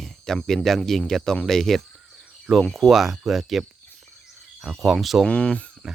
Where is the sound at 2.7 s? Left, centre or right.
Centre.